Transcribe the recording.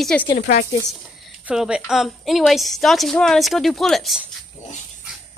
He's just gonna practice for a little bit. Anyways, Dalton, come on, let's go do pull-ups.